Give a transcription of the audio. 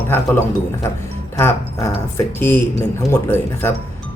ทาบก็ลองดูนะครับ ทาบ fret ที่ 1 ทั้งหมดเลยนะครับ